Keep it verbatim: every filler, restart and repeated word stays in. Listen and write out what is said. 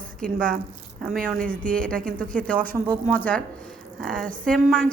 কিংবা মেয়োনিজ দিয়ে, এটা কিন্তু খেতে অসম্ভব মজার। সেম মাংস।